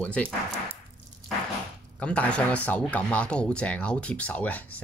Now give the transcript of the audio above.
先。咁戴上嘅手感啊，都好正啊，好貼手嘅。